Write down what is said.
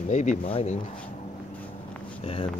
Maybe mining. And